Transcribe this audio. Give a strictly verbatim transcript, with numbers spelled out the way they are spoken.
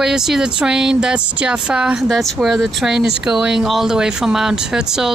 Where you see the train, that's Jaffa. That's where the train is going all the way from Mount Herzl.